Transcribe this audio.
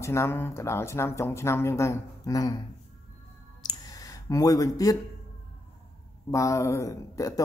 ឆ្នាំកដាលឆ្នាំចុងឆ្នាំអញ្ចឹងទៅហ្នឹង។ មួយវិញទៀតបើតកត